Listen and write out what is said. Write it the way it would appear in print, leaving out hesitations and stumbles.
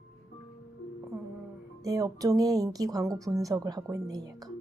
내 업종의 인기 광고 분석을 하고 있네, 얘가.